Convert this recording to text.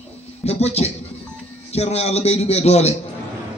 He bocce. Ceerno, yo Allah ɓeydu ɓe doole.